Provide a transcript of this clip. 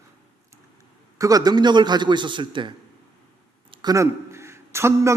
그가 능력을 가지고 있었을 때 그는 1,000명.